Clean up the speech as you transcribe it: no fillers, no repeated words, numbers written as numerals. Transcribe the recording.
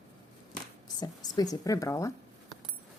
Все, спиці прибрала.